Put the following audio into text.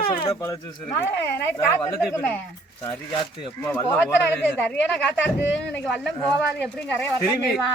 பழ ஜூஸ் இருக்கு. நைட்டு காத்து இருக்குமே. சரி காத்து எப்பா வல்ல போத்தல சரியான காத்தா இருக்கு. இன்னைக்கு வல்லம் போவாது, எப்படியும் கரைய திரும்பி.